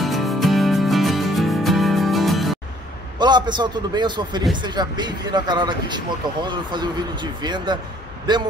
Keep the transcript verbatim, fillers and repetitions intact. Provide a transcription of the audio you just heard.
Olá pessoal, tudo bem? Eu sou o Felipe, seja bem-vindo ao canal da Kishimoto Honda. Vou fazer um vídeo de venda, demonstração.